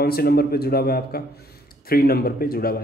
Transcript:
कौन से नंबर पे जुड़ा हुआ है आपका, 3 नंबर पे जुड़ा हुआ है।